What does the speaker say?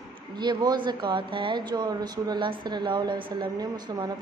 ये वो ज़कात है जो रसूलुल्लाह सल्लल्लाहु अलैहि वसल्लम ने मुसलमानों।